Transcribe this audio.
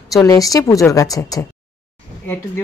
চলে এসেছি পুজোর কাছে।